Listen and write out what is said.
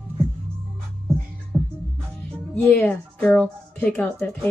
Yeah, girl, pick out that